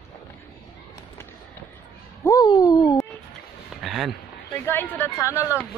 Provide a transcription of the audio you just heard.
Woo! Ayan. We're going to the tunnel of